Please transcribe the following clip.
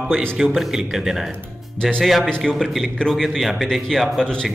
आपको इसके ऊपर क्लिक कर देना है। जैसे ही आप इसके ऊपर क्लिक करोगे तो यहाँ पे देखिए आपका जो